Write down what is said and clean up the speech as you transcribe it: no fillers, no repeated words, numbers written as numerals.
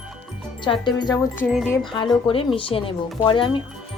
4 table চামচ চিনি দিয়ে ভালো করে মিশিয়ে নেব। পরে আমি